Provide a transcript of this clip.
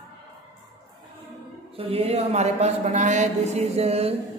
तो ये जो हमारे पास बना है, this is.